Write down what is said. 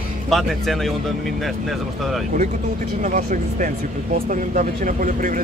Padne cena i onda mi ne znamo šta da radimo. Koliko to utiče na vašu egzistenciju? Pretpostavljam da većina poljoprivrednika